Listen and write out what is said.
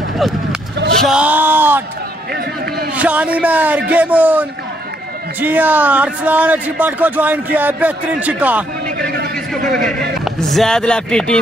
Shot Shani मैर game on. जी हाँ, अरसलान अच्छी but को ज्वाइन किया है, बेहतरीन छिक्का। Zaid lefty team.